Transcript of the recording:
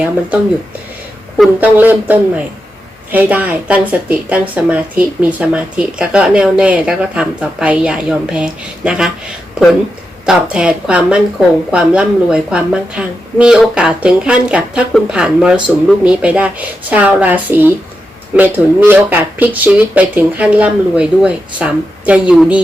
มันต้องหยุด คุณต้องเริ่มต้นใหม่ ให้ได้ตั้งสติตั้งสมาธิมีสมาธิแล้วก็แน่วแน่แล้วก็ทำต่อไปอย่ายอมแพ้นะคะ ผลตอบแทนความมั่นคง ความร่ำรวยความมั่งคั่ง มีโอกาสถึงขั้นกับถ้าคุณผ่านมรสุมลูกนี้ไปได้ ชาวราศี เมถุนมีโอกาสพลิกชีวิตไปถึงขั้นร่ำรวยด้วยซ้ำจะอยู่ดี